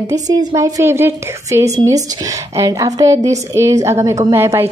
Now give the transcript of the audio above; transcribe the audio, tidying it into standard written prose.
This is my favorite face mist, and after this is Aga Makeup by.